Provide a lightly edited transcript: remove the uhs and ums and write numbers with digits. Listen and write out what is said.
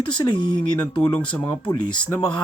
Dito sila hihingi ng tulong sa mga pulis na.